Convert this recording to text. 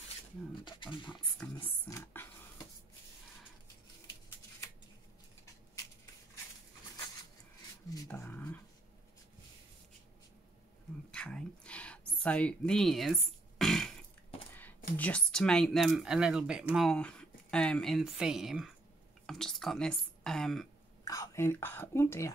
And that's going to sit there. Okay, so these, just to make them a little bit more in theme, I've just got this, oh dear.